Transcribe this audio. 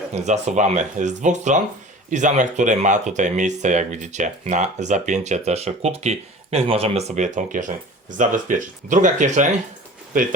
Zasuwamy z dwóch stron i zamek, który ma tutaj miejsce, jak widzicie, na zapięcie też kłódki, więc możemy sobie tą kieszeń zabezpieczyć. Druga kieszeń, tutaj.